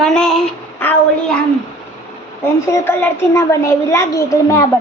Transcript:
મને આ ઓલી આમ પેન્સિલ કલરથી ના બને એવી લાગી, એટલે મેં આ.